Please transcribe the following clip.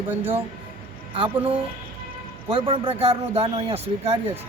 બનજો. આપનું કોઈ પણ પ્રકારનું દાન અહીંયા સ્વીકાર્ય છે.